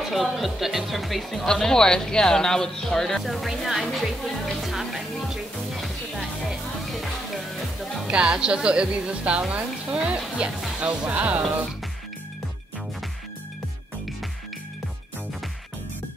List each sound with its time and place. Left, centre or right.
0.0 s speech: centre
1.4 s speech: centre
3.2 s speech: centre
6.9 s music: centre
8.1 s speech: right